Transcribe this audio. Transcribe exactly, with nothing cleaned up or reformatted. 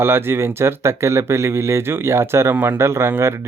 Balaji venture, Takkellapalli village, Yacharam mandal, Rangareddy.